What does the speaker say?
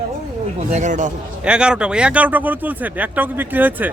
11টা। 11টা করে তুলছেন, একটাও কি বিক্রি হয়েছে?